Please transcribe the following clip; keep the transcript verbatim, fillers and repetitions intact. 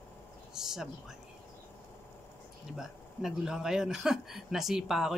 Sa buhay. Diba? Naguluhan kayo, no? Nasipa ako.